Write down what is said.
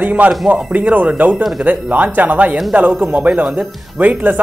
அதிகமா இருக்குமோ அப்படிங்கிற ஒரு டவுட்டும் இருக்குது. லான்ச் ஆனதா எந்த அளவுக்கு மொபைலை வந்து வெயிட்லெஸ்ஸா.